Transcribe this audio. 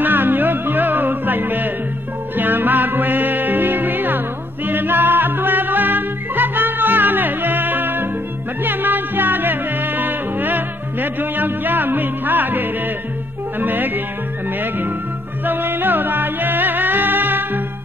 နာမျိုးပြိုးဆိုင်မဲ့ပြန်ပါကွယ် ဝေဝေးလာတော့ စေရနာအသွဲသွဲထက်တန်းသွားနဲ့ရဲ့မပြတ်မှရှာခဲ့တယ်လက်ထွန်ယောက်ျားမိထားခဲ့တဲ့အမဲခင်အမဲခင်စုံလင်လို့သာရဲ့။